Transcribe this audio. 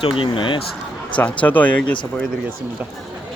조깅로에. 자, 저도 여기서 보여드리겠습니다.